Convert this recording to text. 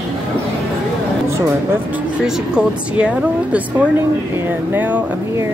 So I left freezing cold Seattle this morning, and now I'm here.